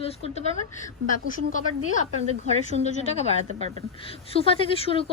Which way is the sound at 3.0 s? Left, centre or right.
Centre.